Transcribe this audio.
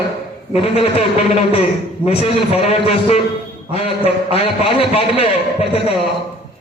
నిబంధనలతో కూడినటువంటి మెసేజ్లు ఫార్వర్డ్ చేస్తూ ఆయన పాడిన పాటలో ప్రతి ఒక్క.